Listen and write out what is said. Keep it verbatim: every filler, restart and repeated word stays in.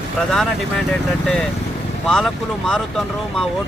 ప్రధాన డిమాండ్ ఏంటంటే, పాలకులు మారుతున్నారు, మా ఓటు.